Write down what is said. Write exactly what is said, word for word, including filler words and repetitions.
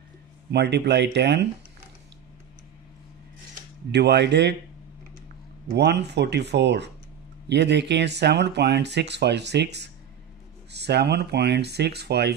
Multiply ten divided one forty four. ये देखें seven point six five six, seven point six five.